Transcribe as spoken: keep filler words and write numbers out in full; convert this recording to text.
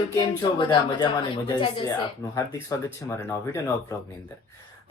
કેમ છો બધા? મજામાં ને મજા જશે. આપનું હાર્દિક સ્વાગત છે મારા નવા વિડીયો, નવા બ્લોગની અંદર.